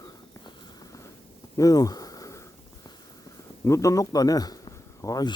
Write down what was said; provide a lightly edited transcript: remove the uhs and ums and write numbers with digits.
예, 눈도 녹다네. 아이.